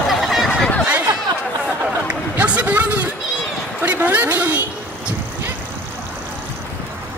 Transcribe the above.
역시 모름이. 우리 모름이.